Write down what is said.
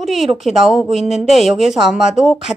뿌리 이렇게 나오고 있는데 여기에서 아마도